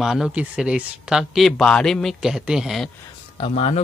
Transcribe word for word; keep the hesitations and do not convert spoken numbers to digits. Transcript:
मानव की श्रेष्ठता के बारे में कहते हैं। मानव।